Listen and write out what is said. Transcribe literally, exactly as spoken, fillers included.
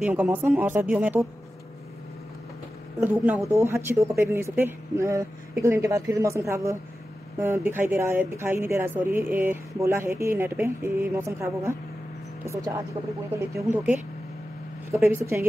सर्दियों का मौसम, और सर्दियों में तो अगर धूप ना हो तो अच्छी तो कपड़े भी नहीं सूखते। एक दो दिन के बाद फिर मौसम ख़राब दिखाई दे रहा है, दिखाई नहीं दे रहा, सॉरी, ये बोला है कि नेट पे कि मौसम ख़राब होगा, तो सोचा आज ही कपड़े पूरे कर लेती हूँ धो के, कपड़े भी सूख जाएंगे।